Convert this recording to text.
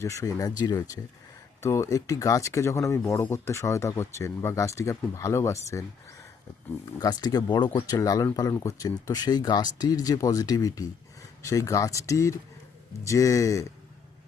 নিজস্ব এনার্জি রয়েছে। তো একটি গাছকে যখন আপনি বড় করতে সহায়তা করছেন বা গাছটিকে আপনি ভালোবাসছেন, গাছটিকে বড় করছেন, লালন পালন করছেন, তো সেই গাছটির যে পজিটিভিটি, সেই গাছটির যে।